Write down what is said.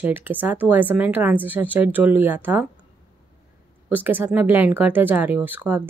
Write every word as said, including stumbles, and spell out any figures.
Shade के साथ। वो ऐसा मैंने ट्रांजिशन शेड जो लिया था उसके साथ मैं ब्लेंड करते जा रही हूँ उसको। आप।